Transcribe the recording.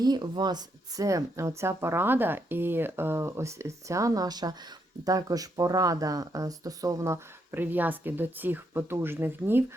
І у вас ця порада і ось ця наша також порада стосовно прив'язки до цих потужних днів.